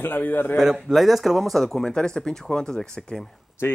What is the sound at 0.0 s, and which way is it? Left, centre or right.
Speech, left.